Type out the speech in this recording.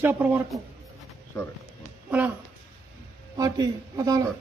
ఇచ్చాపురం వరకు సరే మన పార్టీ ప్రధాన.